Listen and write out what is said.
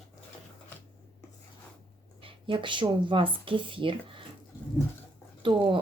Якщо у вас кефір, то